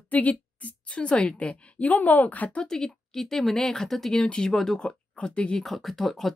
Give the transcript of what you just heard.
뜨기 순서일 때, 이건 뭐 가터뜨기기 때문에 가터뜨기는 뒤집어도 겉뜨기,